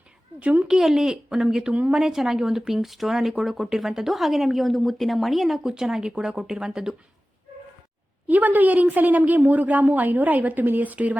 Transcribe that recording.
ಜುಮ್ಕಿಯಲ್ಲಿ ನಮಗೆ ತುಂಬಾನೇ ಚೆನ್ನಾಗಿ ಒಂದು ಪಿಂಕ್ ಸ್ಟೋನ್ ಅಲ್ಲಿ ಕೂಡ ಕೊಟ್ಟಿರುವಂತದ್ದು. ಹಾಗೆ ನಮಗೆ ಒಂದು ಮುತ್ತಿನ ಮಣಿಯನ್ನ ಕುಚ್ಚನಾಗಿ ಕೂಡ ಕೊಟ್ಟಿರುವಂತದ್ದು. ಈ ಒಂದು ಇಯರಿಂಗ್ಸ್ ಅಲ್ಲಿ ನಮಗೆ 3 ಗ್ರಾಮು 550 ಮಿಲಿಯಷ್ಟು ಇರುವ.